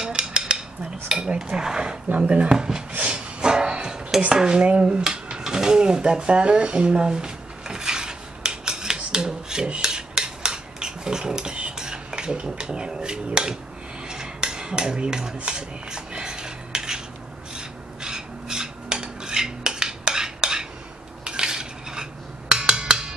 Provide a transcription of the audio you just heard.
That looks good right there. Now I'm gonna place the remaining of that batter in this little dish, baking dish, baking pan, really, however you want to say it.